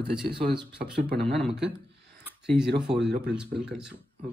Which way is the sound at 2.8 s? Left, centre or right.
Centre.